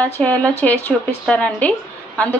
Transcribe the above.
చేయాలో చేసి చూపిస్తానండి.